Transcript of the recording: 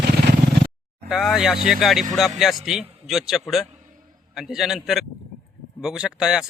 आता ही अशी एक गाडी पुढं आपली असती ज्योतच्या पुढं आणि त्याच्यानंतर बघू शकता. असं.